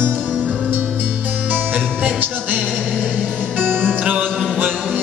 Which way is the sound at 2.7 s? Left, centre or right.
Centre.